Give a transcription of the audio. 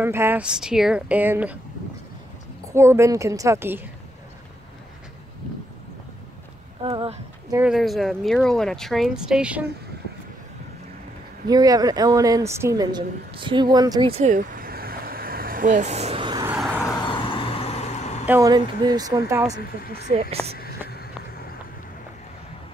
Past here in Corbin, Kentucky. There's a mural and a train station. Here we have an L&N steam engine, 2132, with L&N Caboose 1056.